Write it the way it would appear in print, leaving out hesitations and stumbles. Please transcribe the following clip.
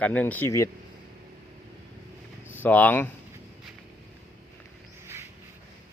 ก็หนึ่งชีวิต สอง